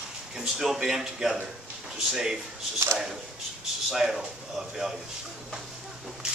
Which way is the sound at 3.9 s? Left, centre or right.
Centre.